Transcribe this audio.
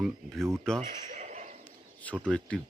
ভিউটা ছোট একটি।